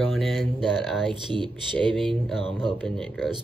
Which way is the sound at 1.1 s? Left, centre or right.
Right.